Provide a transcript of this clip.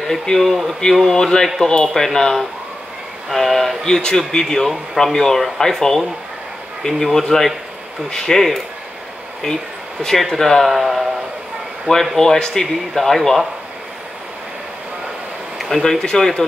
If you would like to open a YouTube video from your iPhone and you would like to share it, to share to the WebOS TV, the Aiwa, I'm going to show you to